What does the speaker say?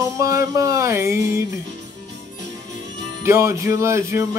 My mind. Don't you let your